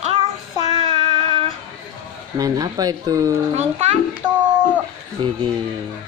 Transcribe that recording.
Elsa. Main apa itu? Main kartu. Jadi.